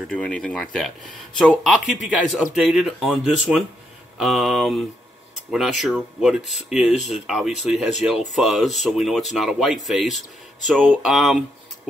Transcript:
Or do anything like that. So I'll keep you guys updated on this one. We're not sure what it is. It obviously has yellow fuzz, so we know it's not a white face. So we'll